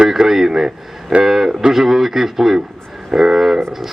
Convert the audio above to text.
Країни. Дуже великий вплив.